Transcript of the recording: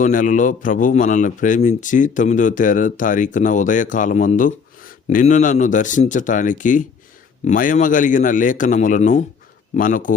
నెలలో ప్రభు మనల్ని ప్రేమించి 9వ తారీఖున ఉదయకాలమందు నిన్ను నన్ను దర్శించటానికి మహిమ కలిగిన లేఖనములను మనకు.